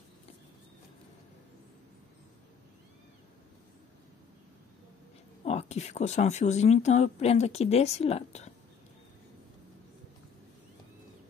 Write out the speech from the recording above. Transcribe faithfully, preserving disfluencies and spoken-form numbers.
Ó, aqui ficou só um fiozinho, então eu prendo aqui desse lado.